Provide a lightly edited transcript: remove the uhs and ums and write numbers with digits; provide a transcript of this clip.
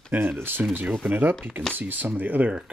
And as soon as you open it up, you can see some of the other